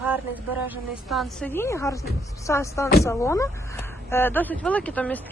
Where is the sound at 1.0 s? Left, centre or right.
Centre.